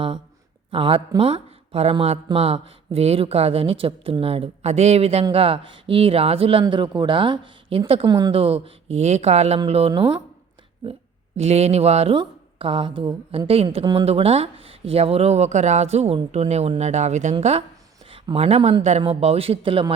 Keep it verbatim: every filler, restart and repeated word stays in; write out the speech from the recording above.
ఆత్మ పరమాత్మ వేరు కాదని చెప్తున్నాడు. అదేవిధంగా ఈ రాజులందరూ కూడా ఇంతకుముందు ఏ కాలంలోనూ లేనివారు కాదు. అంటే ఇంతకుముందు కూడా ఎవరో ఒక రాజు ఉంటూనే ఉన్నాడు. ఆ విధంగా మనమందరము భవిష్యత్తులో.